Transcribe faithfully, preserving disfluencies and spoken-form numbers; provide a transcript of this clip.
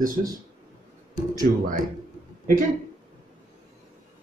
This is two y. Okay.